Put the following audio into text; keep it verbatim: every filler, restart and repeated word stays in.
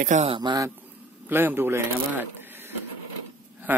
ก็มา เริ่มดูเลยนะครับว่า